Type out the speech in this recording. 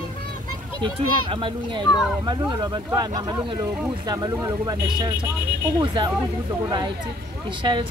They do have amalungelo, amalungelo wabantwana, amalungelo okudla, amalungelo okuba ne-shelter, ukudla oku-right, i-shelter.